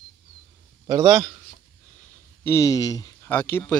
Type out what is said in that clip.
¿Verdad? Y aquí pues.